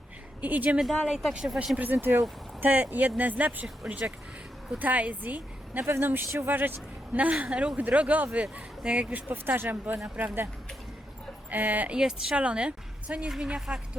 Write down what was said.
I idziemy dalej, tak się właśnie prezentują te jedne z lepszych uliczek Kutaisi. Na pewno musicie uważać na ruch drogowy, tak jak już powtarzam, bo naprawdę jest szalony. Co nie zmienia faktu,